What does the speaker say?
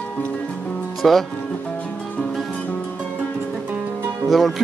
Ça va? Nous avons le plus